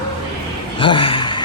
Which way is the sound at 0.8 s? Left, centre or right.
Centre.